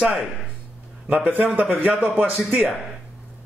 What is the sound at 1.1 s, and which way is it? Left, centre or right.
A man's voice, right.